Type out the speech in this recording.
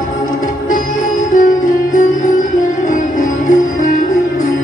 (no speech)